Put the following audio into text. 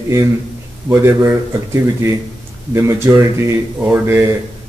In whatever activity the majority or the